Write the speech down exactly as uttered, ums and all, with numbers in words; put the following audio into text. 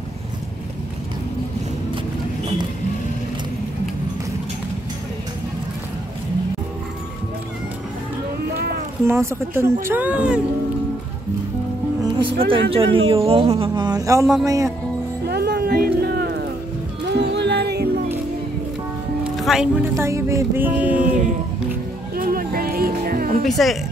Sumasakit ang tiyan. Masakit ang tiyan ni Johan. Oo, mamaya. Mama, ngayon na. Mama, wala na yun mamaya. Kakain muna tayo, baby. Mama, dali na. Umpisa,